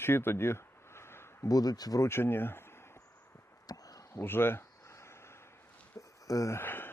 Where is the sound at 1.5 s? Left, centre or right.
Left.